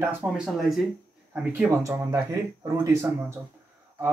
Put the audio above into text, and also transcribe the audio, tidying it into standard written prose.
ट्रान्सफर्मेसनलाई चाहिँ हामी के भन्छौँ भन्दाखेरि रोटेसन भन्छौँ।